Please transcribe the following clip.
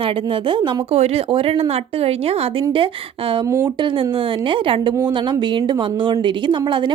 നടുന്നത്. നമുക്ക് ഒരെണ്ണം നട്ട് കഴിഞ്ഞാൽ അതിന്റെ മൂട്ടിൽ നിന്ന് തന്നെ 2-3 എണ്ണം വീണ്ടും വന്നുകൊണ്ടിരിക്കും. നമ്മളതിനെ.